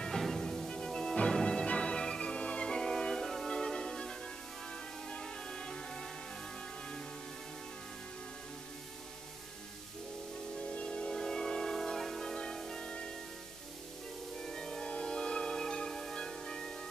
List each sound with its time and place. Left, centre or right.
0.7 s music: centre
10.6 s a sound: left
11.1 s music: centre
12.8 s music: left
14.4 s music: centre